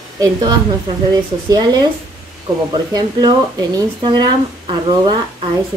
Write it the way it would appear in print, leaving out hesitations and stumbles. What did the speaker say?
En todas nuestras redes sociales, como por ejemplo en Instagram, @asjpodcast.